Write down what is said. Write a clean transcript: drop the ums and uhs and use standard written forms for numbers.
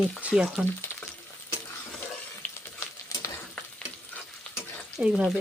নিচ্ছি এখন এইভাবে।